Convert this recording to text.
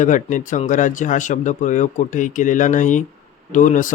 घटनेत संघराज्य हा शब्द प्रयोग कोठेही केलेला नाही. 2.